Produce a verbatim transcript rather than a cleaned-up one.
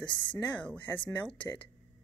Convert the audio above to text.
The snow has melted.